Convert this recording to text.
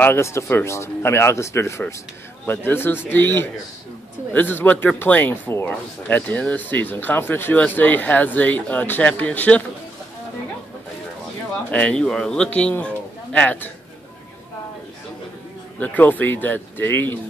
August the 1st. I mean August 31st. But this is what they're playing for at the end of the season. Conference USA has a championship, and you are looking at the trophy that they